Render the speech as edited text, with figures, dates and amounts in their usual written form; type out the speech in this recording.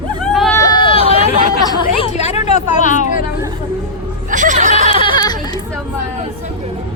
Thank you. I don't know if I was good. I was just like, thank you so much.